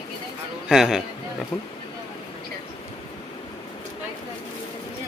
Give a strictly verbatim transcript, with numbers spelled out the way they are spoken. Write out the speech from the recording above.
হ্যাঁ হ্যাঁ, রাখুন।